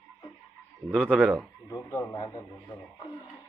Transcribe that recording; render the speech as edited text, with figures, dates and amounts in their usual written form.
দ্রুত বেরো। ধূপ ধরো না, ধূপ ধরো।